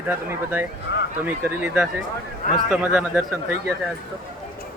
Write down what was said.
લીધા તમે બધાએ, તમે કરી લીધા છે. મસ્ત મજાના દર્શન થઈ ગયા છે આજ તો.